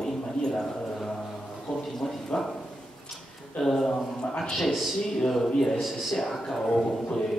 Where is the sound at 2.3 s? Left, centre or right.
Centre.